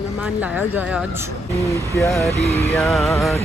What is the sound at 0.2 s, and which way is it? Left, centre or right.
Speech, centre.